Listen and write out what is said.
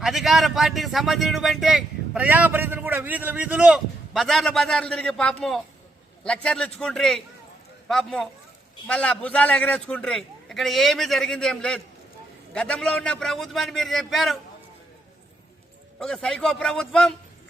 అధికార పార్టీకి సంబంధించినటువంటి ప్రజాప్రతినిధులు కూడా వీధులు వీధులు, బజార్లు బజార్లు తిరిగి పాపము లెక్చర్లు ఇచ్చుకుంటారు, పాపము మళ్ళా భుజాలు ఎగరేసుకుంటారు. ఇక్కడ ఏమీ జరిగింది ఏం లేదు. గతంలో ఉన్న ప్రభుత్వాన్ని మీరు చెప్పారు, ఒక సైకో ప్రభుత్వం.